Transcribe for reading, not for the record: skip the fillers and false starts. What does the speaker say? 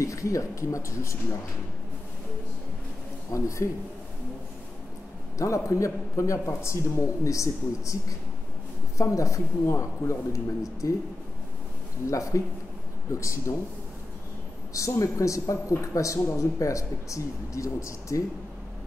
D'écrire qui m'a toujours submergé. En effet, dans la première partie de mon essai poétique, Femmes d'Afrique noire, couleur de l'humanité, l'Afrique, l'Occident, sont mes principales préoccupations dans une perspective d'identité.